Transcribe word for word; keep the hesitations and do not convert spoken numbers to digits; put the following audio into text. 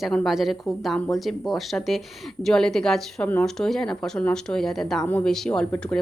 এখন বাজারে খুব দাম বলছে, বর্ষাতে জলেতে গাছ সব নষ্ট হয়ে যায় না, ফসল নষ্ট হয়ে যায়, তাই দামও বেশি। অল্প একটু করে।